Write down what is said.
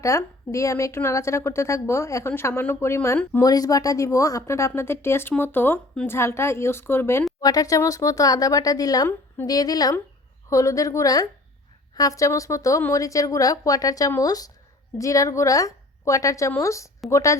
দিয়ে আমি একটু নাড়াচাড়া করতে থাকবো। এখন সামান্য পরিমাণ মরিচ বাটা দিব, আপনারা আপনাদের টেস্ট মতো ঝালটা ইউজ করবেন। কোয়াটার চামচ মতো আদা বাটা দিলাম, দিয়ে দিলাম হলুদের গুঁড়া হাফ চামচ মতো, মরিচের গুঁড়া কোয়াটার চামচ, জিরার গুঁড়া কোয়াটার চামচ, গোটা।